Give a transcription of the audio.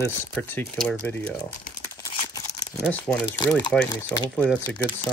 This particular video. And this one is really fighting me, so hopefully that's a good sign.